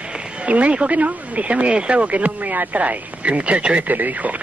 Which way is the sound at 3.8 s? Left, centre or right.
Right.